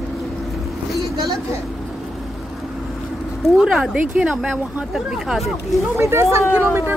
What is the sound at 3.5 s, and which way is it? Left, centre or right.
Speech, centre.